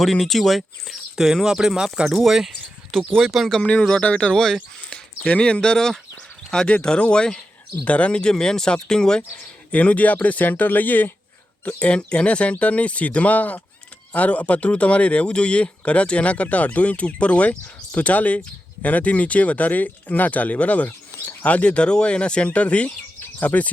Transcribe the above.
થોડી નીચી હોય તો એનું આપણે માપ કાઢવું હોય તો કોઈ પણ કંપનીનું રોટાવેટર હોય એની અંદર આ જે ધરો હોય, ધરાની જે મેન શાફ્ટિંગ હોય એનું જે આપણે સેન્ટર લઈએ તો એને સેન્ટરની સીધમાં આ પતરું તમારે રહેવું જોઈએ. કદાચ એના કરતાં અડધો ઇંચ ઉપર હોય તો ચાલે, એનાથી નીચે વધારે ના ચાલે, બરાબર. આ જે ધરો હોય એના સેન્ટરથી આપણે.